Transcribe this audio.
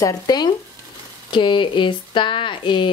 Sartén que está